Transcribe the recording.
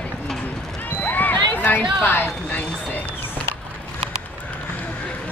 Easy. 9-5, 9-6.